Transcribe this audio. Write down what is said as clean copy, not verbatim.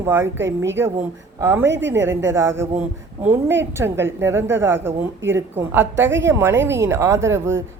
வாழ்க்கை மிகவும் அமைதி நிறைந்ததாகவும் முன்னேற்றங்கள் நிறைந்ததாகவும் இருக்கும். அத்தகைய மனைவியின் ஆதரவு.